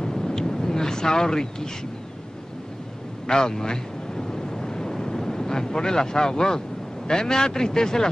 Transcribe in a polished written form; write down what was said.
Un asado riquísimo. No, no es. No es por el asado. Bueno, también me da tristeza el